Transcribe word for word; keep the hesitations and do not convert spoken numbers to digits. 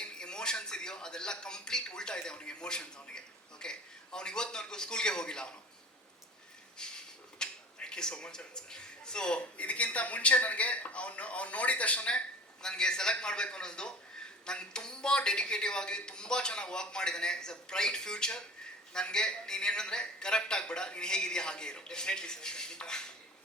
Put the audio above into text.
Emotions ಇದೆಯೋ ಅದೆಲ್ಲ complete ಉಲ್ಟಾ ಇದೆ ಅವನಿಗೆ ಎಮೋಷನ್ಸ್ ಅವನಿಗೆ. ಓಕೆ, ಅವ್ನು ಇವತ್ತಿನವರೆಗೂ ಸ್ಕೂಲ್ಗೆ ಹೋಗಿಲ್ಲ ಅವನು. Thank you so much, Arun sir. So ಇದಕ್ಕಿಂತ ಮುಂಚೆ ನನಗೆ ಅವನು ಅವ್ನು ನೋಡಿದ ತಕ್ಷಣ ನನಗೆ ಸೆಲೆಕ್ಟ್ ಮಾಡಬೇಕು ಅನ್ನೋದು. ನಂಗೆ ತುಂಬ ಡೆಡಿಕೇಟಿವ್ ಆಗಿ ತುಂಬ ಚೆನ್ನಾಗಿ ವರ್ಕ್ ಮಾಡಿದ್ದಾನೆ. Is a bright future. ನನಗೆ ನೀನೇನಂದರೆ ಕರಪ್ಟ್ ಆಗಬೇಡ, ನೀನು ಹೇಗಿದೆಯಾ ಹಾಗೆ ಇರು. ಡೆಫಿನೆಟ್ಲಿ ಸರ್, ಖಂಡಿತ.